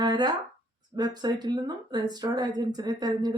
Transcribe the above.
വെബ്സൈറ്റിൽ നിന്നും രജിസ്റ്റേർഡ് ഏജൻസിനെ തിരഞ്ഞെടുക്കുക.